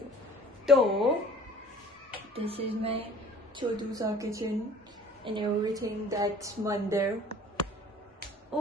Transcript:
तो this is my छोटू सा kitchen and everything, that's mandir.